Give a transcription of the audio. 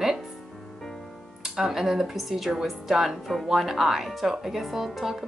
And then the procedure was done for one eye. So I guess I'll talk